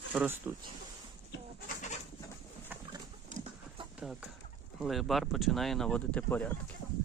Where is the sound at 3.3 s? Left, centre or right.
Right.